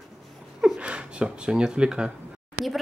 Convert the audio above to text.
Все, все, не отвлекаю. Не.